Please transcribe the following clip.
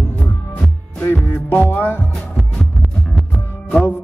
Baby boy of